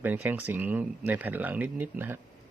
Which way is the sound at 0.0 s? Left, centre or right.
Centre.